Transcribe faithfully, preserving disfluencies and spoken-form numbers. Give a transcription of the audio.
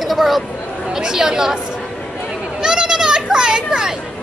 In the world. And Shion lost. No, no, no, no, I'd cry, I'd cry.